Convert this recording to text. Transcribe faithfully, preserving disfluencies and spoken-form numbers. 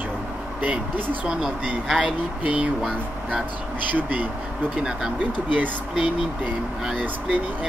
Then this is one of the highly paying ones that you should be looking at. I'm going to be explaining them and explaining.